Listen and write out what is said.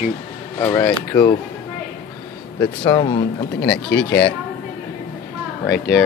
All right, cool. That's I'm thinking that kitty cat right there.